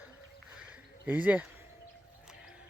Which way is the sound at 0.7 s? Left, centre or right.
Centre.